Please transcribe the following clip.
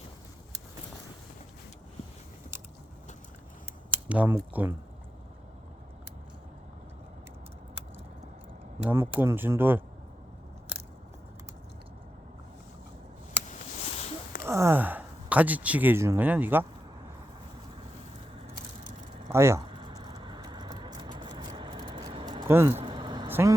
나무꾼. 나무꾼 진돌. 아, 가지치기 해주는 거냐, 니가? 아야. 그건.